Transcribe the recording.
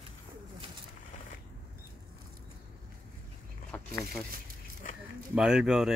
다큐멘터리. 말별의.